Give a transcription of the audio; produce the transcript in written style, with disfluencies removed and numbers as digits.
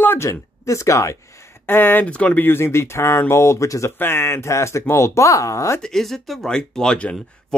Bludgeon, this guy. And it's going to be using the Tarn mold, which is a fantastic mold. But is it the right Bludgeon for